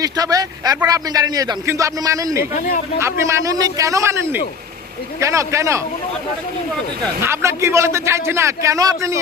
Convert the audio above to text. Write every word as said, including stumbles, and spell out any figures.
List হবে, এরপর আপনি গাড়ি নিয়ে যান। কিন্তু আপনি মানেননি, আপনি মানেননি। কেন মানেননি? কেন কেন? আপনার কি বলতে চাইছি না, কেন আপনি নিয়ে